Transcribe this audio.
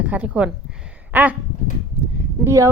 นะคะทุกคน อ่ะ เดี๋ยว